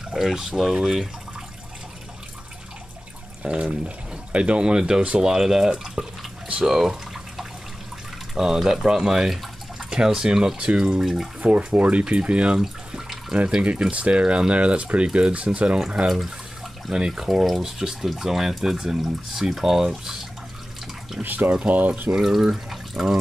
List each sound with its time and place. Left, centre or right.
0.1 s speech: centre
3.4 s speech: centre
6.6 s bathtub: centre
8.4 s speech: centre
11.4 s speech: right
12.5 s bathtub: centre
13.5 s speech: centre
16.1 s speech: centre
21.2 s speech: right
22.1 s speech: centre